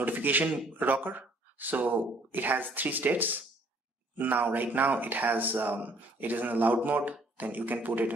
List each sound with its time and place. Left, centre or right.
0.0 s speech: right